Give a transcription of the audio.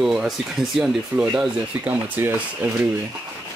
So as you can see on the floor, that's the fecal materials everywhere.